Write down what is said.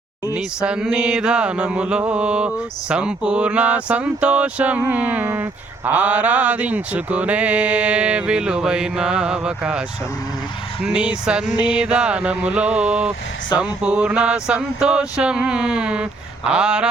నీ సన్నిధానములో సంపూర్ణ సంతోషం, ఆరాధించుకునే విలువైన అవకాశం. నీ సన్నిధానములో సంపూర్ణ సంతోషం.